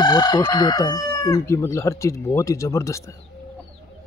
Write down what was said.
बहुत कॉस्टली होता है। इनकी मतलब हर चीज़ बहुत ही ज़बरदस्त है।